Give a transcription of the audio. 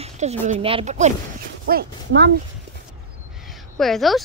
Doesn't really matter, but wait, Mom, where are those?